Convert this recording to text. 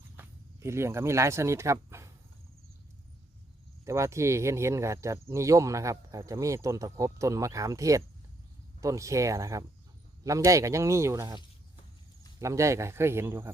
พี่เลี้ยงก็มีหลายชนิดครับ แต่ว่าที่เห็นเห็นก็จะนิยมนะครับก็จะมีต้นตะขบต้นมะขามเทศ ต้นแคนะครับ ลำไยก็ยังมีอยู่นะครับ ลำไยก็เคยเห็นอยู่ครับ